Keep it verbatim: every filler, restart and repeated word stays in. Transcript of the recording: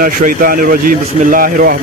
शैतानिर्रजीम बिस्मिल्लाहिर्रहमानिर्रहीम।